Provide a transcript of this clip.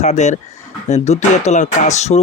ছাদের দ্বিতীয় তলার কাজ শুরু।